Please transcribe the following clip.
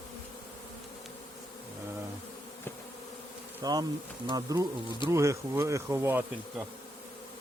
Там в других виховательках.